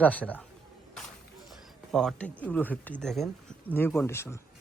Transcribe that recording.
সেরা Powertech euro 50, দেখেন new condition.